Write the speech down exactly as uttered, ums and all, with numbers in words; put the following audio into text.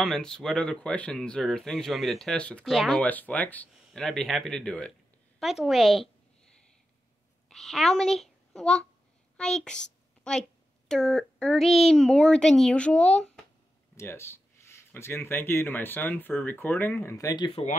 Comments what other questions or things you want me to test with Chrome Yeah. O S Flex, and I'd be happy to do it. By the way, how many likes? Like thirty more than usual? Yes. Once again, thank you to my son for recording, and thank you for watching.